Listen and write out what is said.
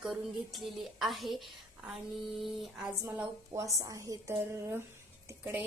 करून घेतलेली आहे आणि आज मला उपवास आहे, तर तिकडे.